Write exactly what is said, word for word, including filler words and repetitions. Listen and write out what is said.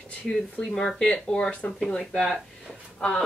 to the flea market or something like that. Um,